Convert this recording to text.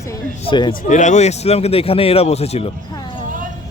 এর আগেও এসেছিলাম, কিন্তু এখানে এরা বসেছিল।